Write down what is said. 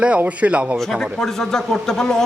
অবশ্যই লাভ হবে সঠিক পরিচর্যা করতে পারলে।